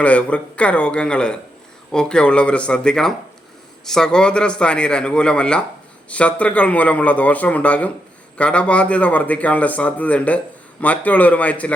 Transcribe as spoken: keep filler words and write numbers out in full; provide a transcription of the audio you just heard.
വൃക്ക രോഗങ്ങൾ ഒക്കെ ഉള്ളവർ ശ്രദ്ധിക്കണം. സഹോദര സ്ഥാനീയർ അനുകൂലമല്ല. ശത്രുക്കൾ മൂലമുള്ള ദോഷമുണ്ടാകും. കടബാധ്യത വർദ്ധിക്കാനുള്ള സാധ്യതയുണ്ട്. മറ്റുള്ളവരുമായി ചില